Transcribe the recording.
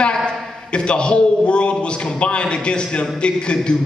Fact, if the whole world was combined against them, it could do